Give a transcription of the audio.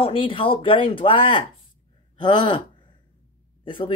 Don't need help getting dressed. Huh. This will be.